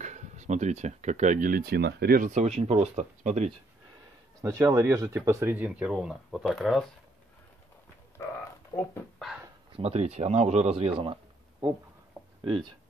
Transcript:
Смотрите, какая гильотина. Режется очень просто. Смотрите. Сначала режете посерединке ровно. Вот так, раз. Оп. Смотрите, она уже разрезана. Оп. Видите?